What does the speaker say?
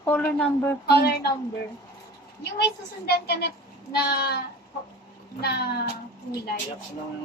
Color number pink. Color number. Yung may susundan ka na kulay.